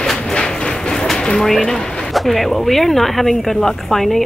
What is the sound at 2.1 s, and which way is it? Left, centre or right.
Speech, centre.